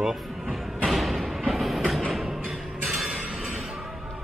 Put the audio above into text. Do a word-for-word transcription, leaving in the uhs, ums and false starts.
Off.